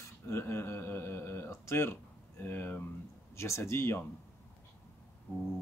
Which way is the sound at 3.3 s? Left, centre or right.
Left.